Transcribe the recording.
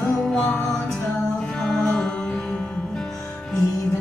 Want, I'll follow you, even.